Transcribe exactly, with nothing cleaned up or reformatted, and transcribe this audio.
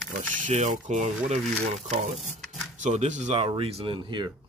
or shell coin, whatever you want to call it. So this is our reasoning here.